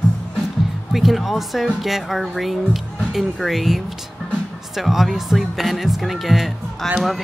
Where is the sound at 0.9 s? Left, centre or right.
Centre.